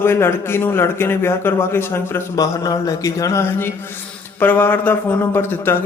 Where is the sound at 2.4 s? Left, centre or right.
Left.